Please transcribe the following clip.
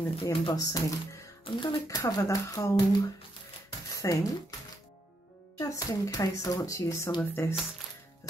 The embossing. I'm going to cover the whole thing just in case I want to use some of this for